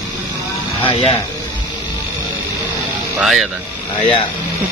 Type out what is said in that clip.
Bahaya. Bahaya ta? Bahaya.